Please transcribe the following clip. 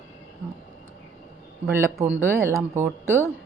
வெள்ளைப்பூண்டு எல்லாம் போட்டு.